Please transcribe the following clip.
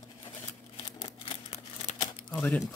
Oh, they didn't.